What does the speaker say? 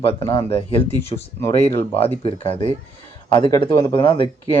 பார்த்தோன்னா அந்த health issues, நுரையீரல் பாதிப்பு இருக்காது. அதுக்கடுத்து வந்து பார்த்தீங்கன்னா அந்த